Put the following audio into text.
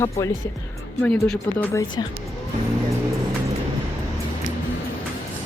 Мегаполісі. Мені дуже подобається.